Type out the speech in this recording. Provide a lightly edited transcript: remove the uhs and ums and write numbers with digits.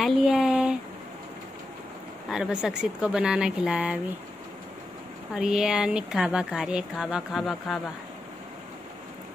लिया है और बस अक्षित को बनाना खिलाया अभी। और ये खाबा खा रही है, खाबा खाबा खाबा।